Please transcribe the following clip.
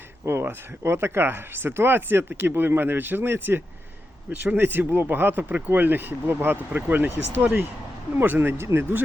От. Отака ситуація, такі були в мене вечорниці. Вечорниці було багато прикольних, і було багато прикольних історій. Ну, може, не дуже.